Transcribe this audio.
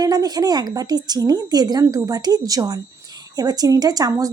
নিলাম এখানে 1 বাটি চিনি, দিয়ে দিলাম 2 বাটি জল। এবার চিনিটা চামচ।